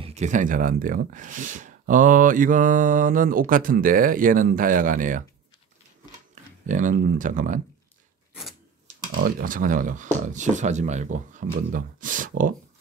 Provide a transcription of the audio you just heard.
계산이 잘 안 돼요. 이거는 옷 같은데 얘는 다이아가 아니에요. 얘는 잠깐만. 잠깐, 잠깐, 잠깐. 실수하지 말고 한 번 더.